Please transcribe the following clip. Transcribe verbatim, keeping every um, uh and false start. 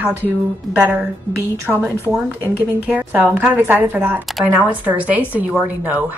How to better be trauma informed in giving care. So I'm kind of excited for that. By now it's Thursday, so you already know.